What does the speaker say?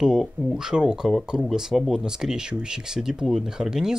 То у широкого круга свободно скрещивающихся диплоидных организмов.